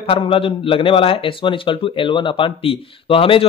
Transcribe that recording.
Formula जो लगने वाला है S1 equal to L1 upon T। तो हमें जो